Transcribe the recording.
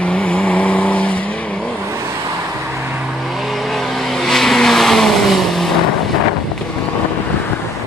(no speech)